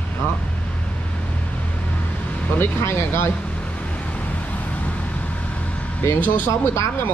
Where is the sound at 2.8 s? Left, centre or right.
Left.